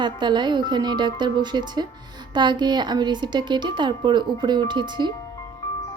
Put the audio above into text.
সাততলায়, ওখানে ডাক্তার বসেছে। তা আগে আমি রিসিপ্টটা কেটে তারপরে উপরে উঠেছি।